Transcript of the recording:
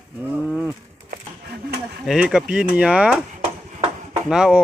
Hei hi ka pi nia. Na aw.